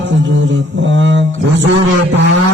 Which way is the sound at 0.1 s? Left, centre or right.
Right.